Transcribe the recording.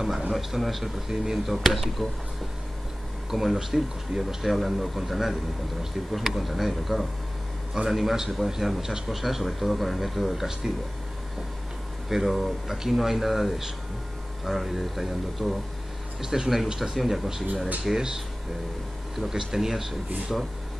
Mal, ¿no? Esto no es el procedimiento clásico como en los circos, que yo no estoy hablando contra nadie, ni contra los circos ni contra nadie, pero claro, a un animal se le puede enseñar muchas cosas, sobre todo con el método de castigo. Pero aquí no hay nada de eso, ¿no? Ahora lo iré detallando todo. Esta es una ilustración, ya consignaré qué es, creo que es Teniers, el pintor.